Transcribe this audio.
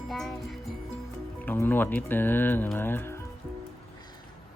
ได้ค่ะ ลองนวดนิดนึงเห็นไหม